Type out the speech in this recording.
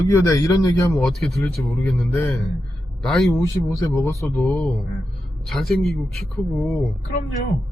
여기요, 내가 이런 얘기하면 어떻게 들릴지 모르겠는데 나이 55세 먹었어도 잘생기고 키 크고. 그럼요.